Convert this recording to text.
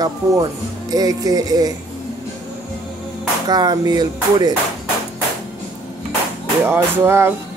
Capone, aka Cornmeal Pudding. We also have